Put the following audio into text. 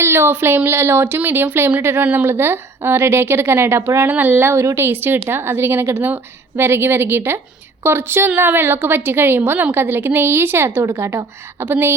Law ഫ്ലെയിമിൽ, law to medium ഫ്ലെയിമിലിട്ടിട്ട് വേണം നമ്മളിത് റെഡിയാക്കി എടുക്കാനായിട്ട്. അപ്പോഴാണ് നല്ല ഒരു ടേസ്റ്റ് കിട്ടുക. അതിലിങ്ങനെ കിടന്ന് വിരകി വിരകിയിട്ട് കുറച്ചൊന്ന് ആ വെള്ളമൊക്കെ വറ്റി കഴിയുമ്പോൾ നമുക്കതിലേക്ക് നെയ്യ് ചേർത്ത് കൊടുക്കാം കേട്ടോ. അപ്പോൾ നെയ്യ്.